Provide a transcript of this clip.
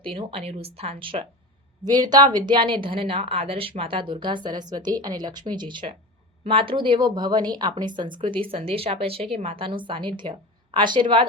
શક્તિનું અનેરું સ્થાન છે. વીરતા, વિદ્યા અને ધનના આદર્શ માતા દુર્ગા, સરસ્વતી અને લક્ષ્મીજી છે. માતૃદેવો ભવની આપણી સંસ્કૃતિ સંદેશ આપે છે કે માતાનું સાનિધ્ય, આશીર્વાદ.